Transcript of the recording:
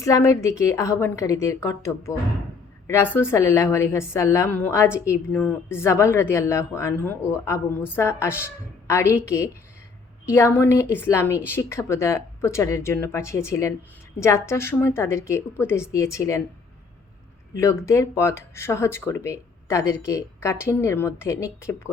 ইসলামের দিকে আহ্বানকারীদের কর্তব্য। রাসূল সাল্লাল্লাহু আলাইহি ওয়াসাল্লাম মুআজ ইবনু জাবাল রাদিয়াল্লাহু আনহু ও আবু মুসা আশআরীকে ইয়ামনে ইসলামী শিক্ষা প্রচারের জন্য পাঠিয়েছিলেন। যাত্রার সময় তাদেরকে উপদেশ দিয়েছিলেন, লোকদের পথ সহজ করবে, তাদেরকে কাঠিন্যের মধ্যে নিক্ষেপ।